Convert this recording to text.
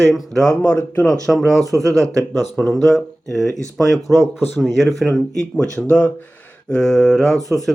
Real Madrid dün akşam Real Sociedad deplasmanında İspanya Kural Kupası'nın yarı finalinin ilk maçında Real Sociedad